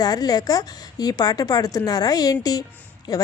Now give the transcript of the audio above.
దారి లేక ఈ పాట పాడుతున్నారా ఏంటి?